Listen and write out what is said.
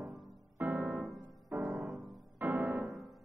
(no speech)